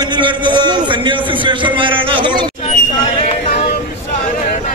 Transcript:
മുന്നിൽ വരുന്നത് സന്യാസി ശ്രേഷ്ഠന്മാരാണ്. അതോടൊപ്പം.